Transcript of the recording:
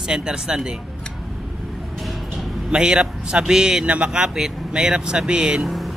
Center stand eh. Mahirap sabihin na makapit, mahirap sabihin.